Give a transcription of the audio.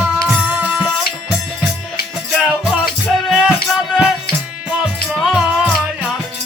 দেহ ছেড়ে যাবে।